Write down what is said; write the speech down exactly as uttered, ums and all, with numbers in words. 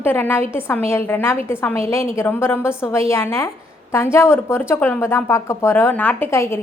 ரெனா வீட்டு சமையல். ரெனா வீட்டு சமையலில் இன்றைக்கி ரொம்ப ரொம்ப சுவையான தஞ்சாவூர் பொரிச்ச குழம்பு தான் பார்க்க போகிறோம். நாட்டு காய்கறி.